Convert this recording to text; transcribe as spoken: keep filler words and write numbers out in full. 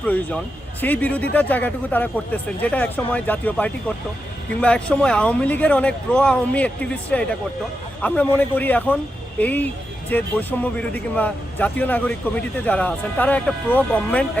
প্রয়োজন, সেই বিরোধিতার জায়গাটুকু তারা করতেছেন, যেটা একসময় জাতীয় পার্টি করত কিংবা একসময় আওয়ামী লীগের অনেক প্রো আওয়ামী অ্যাক্টিভিস্টরা এটা করতো। আমরা মনে করি এখন এই যে বৈষম্য বিরোধী কিংবা জাতীয় নাগরিক কমিটিতে যারা আছেন, তারা একটা প্রো গভর্নমেন্ট।